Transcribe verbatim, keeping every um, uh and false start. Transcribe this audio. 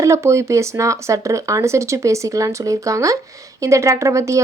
நேரில் போய் பேசினா சற்று அனுசரித்து பேசிக்கலாம்னு சொல்லியிருக்காங்க. இந்த டிராக்டரை பற்றிய.